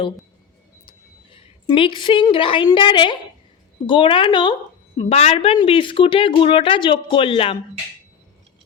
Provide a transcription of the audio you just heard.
Mixing গ্রাইন্ডারে গোড়ানো bourbon বিস্কুটের গুঁড়োটা যোগ করলাম।